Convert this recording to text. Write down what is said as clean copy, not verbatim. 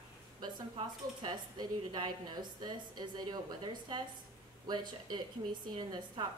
But some possible tests they do to diagnose this is they do a Withers test, which it can be seen in this top